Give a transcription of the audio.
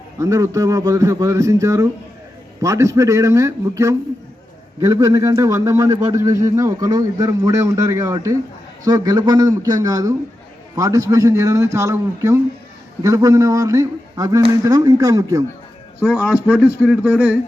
అందరూ ఉత్తమ ప్రదర్శన ప్రదర్శించారు. పార్టిసిపేట్ చేయడమే ముఖ్యం. గెలుపు ఎందుకంటే 100 మంది పార్టిసిపేట్ చేసినా ఒకరు ఇద్దరు మూడే ఉంటారు కాబట్టి, సో గెలుపు అనేది ముఖ్యం కాదు, పార్టిసిపేషన్ చేయడం అనేది చాలా ముఖ్యం. గెలుపొందిన వారిని అభినందించడం ఇంకా ముఖ్యం. సో ఆ స్పోర్టివ్ స్పిరిట్ తోటే.